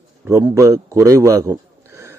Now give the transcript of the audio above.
ரொம்ப குறைவாகும்.